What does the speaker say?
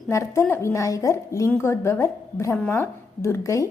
Narthana Vinayagar, Lingodbhavar, Brahma, Durgai,